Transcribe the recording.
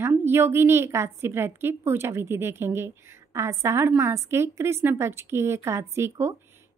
हम योगिनी एकादशी व्रत की पूजा विधि देखेंगे। आषाढ़ मास के कृष्ण पक्ष की एकादशी को।